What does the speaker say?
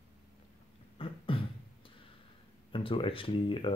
And to actually